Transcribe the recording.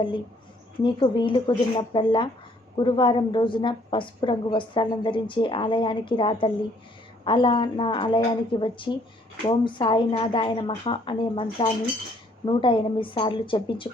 తల్లి. నీకు వీలు కుదిరినప్పుడల్లా గురువారం రోజున పసుపు రంగు వస్త్రాలను ధరించి ఆలయానికి రా తల్లి. అలా నా ఆలయానికి వచ్చి ఓం సాయినాథాయ నమః అనే మంత్రాన్ని 108 సార్లు జపించు.